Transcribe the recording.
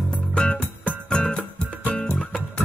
(no speech)